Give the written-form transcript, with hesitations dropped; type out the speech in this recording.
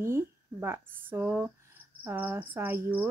Bakso sayur.